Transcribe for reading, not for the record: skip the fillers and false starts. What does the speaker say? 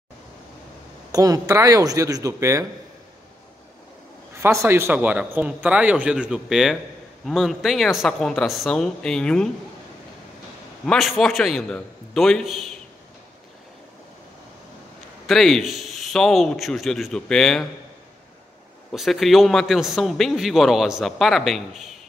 Contraia os dedos do pé. Faça isso agora. Contraia os dedos do pé. Mantenha essa contração em 1. Mais forte ainda. 2. 3. Solte os dedos do pé. Você criou uma tensão bem vigorosa. Parabéns.